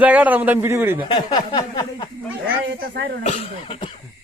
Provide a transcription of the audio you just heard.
জায়গাটার মধ্যে আমি ভিডিও করি না। এটা সাইরো না কিন্তু।